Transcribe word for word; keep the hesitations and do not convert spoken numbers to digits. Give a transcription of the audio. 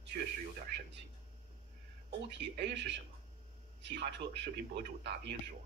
确实有点神奇。O T A 是什么？汽他车视频博主大斌说。